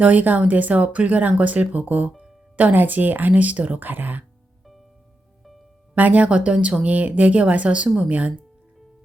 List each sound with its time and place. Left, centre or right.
0.0 s speech: right
5.9 s speech: right